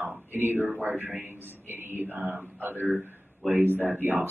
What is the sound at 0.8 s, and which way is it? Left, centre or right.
Speech, right.